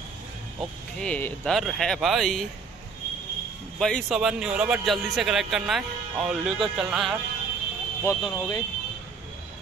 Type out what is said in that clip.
Okay इधर है भाई, भाई सवार नहीं हो रहा, बट जल्दी से कलेक्ट करना है और लेकर चलना है यार, बहुत दिन हो गए।